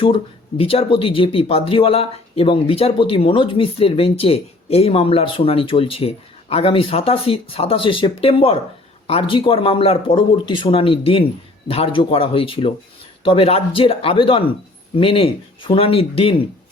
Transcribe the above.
বিচারপতি জেপি পারদিওয়ালা এবং বিচারপতি মনোজ মিশ্রের বেঞ্চে এই মামলার শুনানি চলছে। আগামী 27শে সেপ্টেম্বর আরজিকর মামলার পরবর্তী শুনানির দিন ধার্য করা হয়েছিল। তবে রাজ্যের আবেদন মেনে শুনানির দিন